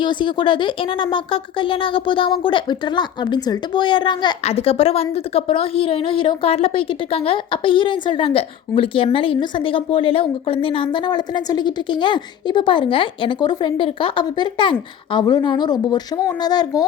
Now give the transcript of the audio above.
யோசிக்க கூடாது, ஏன்னா நம்ம அக்காவுக்கு கல்யாணம் ஆக போது அவன் கூட விட்டுறலாம் அப்படின்னு சொல்லிட்டு போயிடுறாங்க. அதுக்கப்புறம் வந்ததுக்கப்புறம் ஹீரோயினும் ஹீரோ கார்ல போய்கிட்டு இருக்காங்க. அப்போ ஹீரோயின் சொல்றாங்க, உங்களுக்கு என் மேலே இன்னும் சந்தேகம் போகல, உங்க குழந்தைய நான் தானே வளர்த்துனேன்னு சொல்லிக்கிட்டு இருக்கீங்க. இப்போ பாருங்க, எனக்கு ஒரு ஃப்ரெண்டு இருக்கா, அவ பேர் டேங். அவளும் நானும் ரொம்ப வருஷமா ஒன்றா தான் இருக்கோம்.